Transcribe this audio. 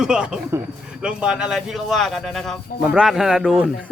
โรงพยาบาลอะไรที่เขาว่ากันนะครับ บำราศนราดูน